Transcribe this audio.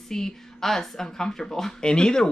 See us uncomfortable. And either